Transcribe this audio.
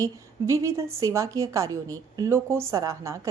વિવિધ સેવાકીય કાર્યોની લોકો સરાહના.